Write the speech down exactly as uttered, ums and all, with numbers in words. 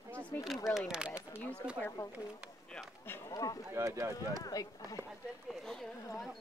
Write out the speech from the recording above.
Just make me really nervous. Can you just be careful, please? Yeah. Yeah, yeah, yeah. Like.